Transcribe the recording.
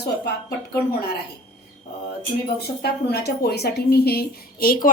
स्वयंपाक पटकन होणार आहे. तुम्ही बघू शकता, पुरणाच्या पोळीसाठी मी हे एक.